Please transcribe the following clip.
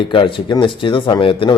കൂടിക്കാഴ്ചയ്ക്ക് നിശ്ചിത സമയത്തിന്.